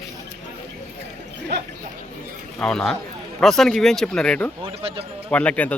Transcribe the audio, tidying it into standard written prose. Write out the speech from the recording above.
అవునా? ప్రస్తుతానికి ఇవేం చెప్పిన రేటు? 1,10,000.